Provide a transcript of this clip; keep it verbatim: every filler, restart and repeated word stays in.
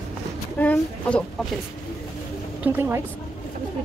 Um, also, options. Twinkling lights.